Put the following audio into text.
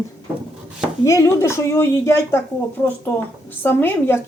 Є люди, що його їдять такого просто самим, як.